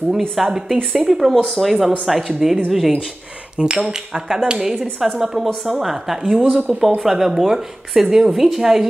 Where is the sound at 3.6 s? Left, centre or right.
Centre.